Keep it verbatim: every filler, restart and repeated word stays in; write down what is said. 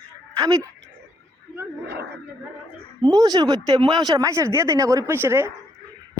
আমি মুসুর করতে মুসুর মাইসের দিয়ে দিই না গরিব মাইসের।